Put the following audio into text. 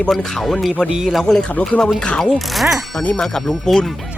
บนเขามันมีพอดีเราก็เลยขับรถขึ้นมาบนเขา ตอนนี้มากับลุงปุณ